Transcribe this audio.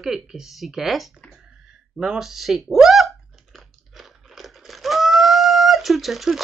Que sí que es. Vamos, sí. ¡Uh! ¡Ah! Chucha, chucha.